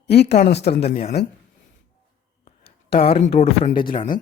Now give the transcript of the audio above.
ഈ കാണുന്ന സ്ഥലം തന്നെയാണ്. Tarring road ഫ്രണ്ടേജിലാണ്.